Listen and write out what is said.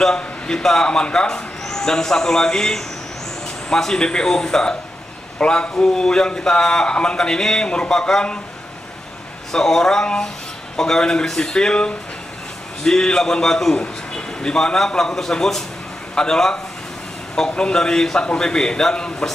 Sudah kita amankan dan satu lagi masih DPO kita. Pelaku yang kita amankan ini merupakan seorang pegawai negeri sipil di Labuhanbatu, di mana pelaku tersebut adalah oknum dari Satpol PP dan.